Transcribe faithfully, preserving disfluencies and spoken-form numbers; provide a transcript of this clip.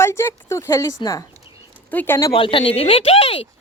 বলছে তুই খেলিস না, তুই কেন বলটা নিবি? মিঠি।